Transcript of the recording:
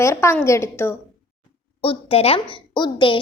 പേർ പങ്കെടുത്തു? ഉത്തരം.